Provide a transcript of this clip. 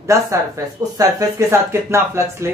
The surface, उस surface के साथ कितना फ्लक्स